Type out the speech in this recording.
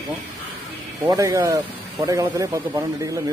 இருக்கும். கோடை காலத்திலே 10-12 டிகிரியில்.